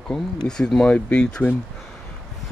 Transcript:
This is my Btwin.